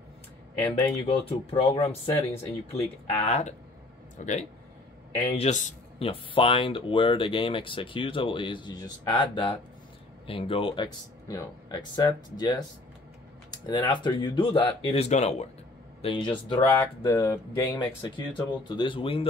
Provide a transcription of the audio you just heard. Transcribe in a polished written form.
And then you go to program settings and you click add, okay? And you just, you know, find where the game executable is. You just add that and go, you know, accept, yes. And then after you do that, it is gonna work. Then you just drag the game executable to this window.